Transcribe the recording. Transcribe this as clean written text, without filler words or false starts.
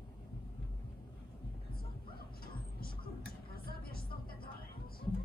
Co? Król czeka, zabierz stąd tę.